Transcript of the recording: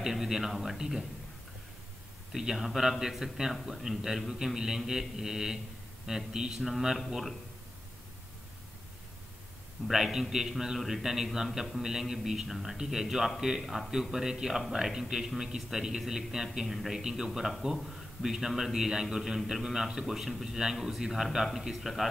Interview देना होगा, ठीक है। तो यहाँ पर आप देख सकते हैं आपको इंटरव्यू के मिलेंगे 30 नंबर और राइटिंग टेस्ट मतलब रिटन एग्जाम के आपको मिलेंगे 20 नंबर, ठीक है। जो आपके ऊपर है कि आप राइटिंग टेस्ट में किस तरीके से लिखते हैं, आपके हैंड राइटिंग के ऊपर आपको 20 नंबर दिए जाएंगे और जो इंटरव्यू में आपसे क्वेश्चन पूछे जाएंगे उसी आधार पर आपने किस प्रकार।